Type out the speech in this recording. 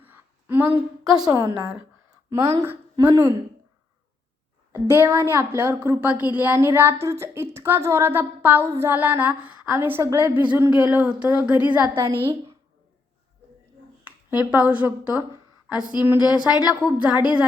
मग कसं होणार? मग म्हणून देवाने आपल्यावर कृपा केली आणि रात्रीच इतका जोराचा पाऊस झाला ना, आम्ही सगळे भिजून गेलो होतो घरी जाताना. हे पाहू शकतो, अशी म्हणजे साईडला खूप झाडी झाली.